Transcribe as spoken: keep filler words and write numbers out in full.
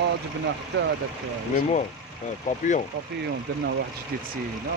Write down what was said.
جبنا حتى هذاك Mémoire papillon. بابيون، درنا واحد جديد سينا.